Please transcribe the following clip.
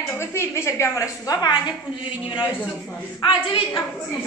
E qui invece abbiamo l'asciugapani, appunto dove venivano. Ah, già.